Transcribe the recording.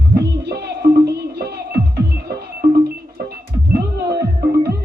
DJ DJ DJ.